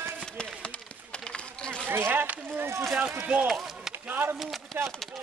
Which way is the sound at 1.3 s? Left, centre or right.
Centre.